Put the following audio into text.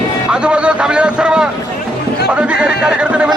आजूबाजूला थांबलेल्या सर्व पदाधिकारी, कार्यकर्त्यांना.